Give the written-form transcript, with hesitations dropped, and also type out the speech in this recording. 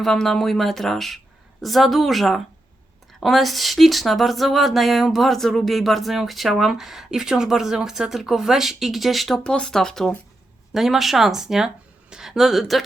Wam, na mój metraż. Za duża. Ona jest śliczna, bardzo ładna, ja ją bardzo lubię i bardzo ją chciałam i wciąż bardzo ją chcę, tylko weź i gdzieś to postaw tu. No nie ma szans, nie? No tak.